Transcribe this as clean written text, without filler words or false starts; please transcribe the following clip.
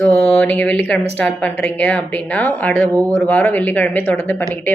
So நீங்கள் வெள்ளிக்கிழமை start பண்ணுறீங்க அப்படின்னா அடுத்த ஒவ்வொரு வாரம் வெள்ளிக்கிழமையே தொடர்ந்து பண்ணிக்கிட்டே.